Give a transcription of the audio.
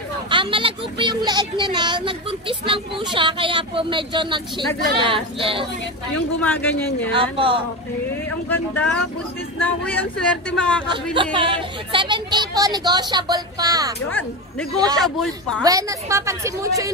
Ah, malago po yung leeg niya na. Nagbuntis lang po siya, kaya po medyo nag-shake siya. Naglagas. Yes. Yung gumaganyan niya? Opo. Okay. Ang ganda. Buntis na. Uy, ang swerte makakabili. 7K po, negotiable pa. Yun. Negotiable pa. Buenas pa, pag si Mucho.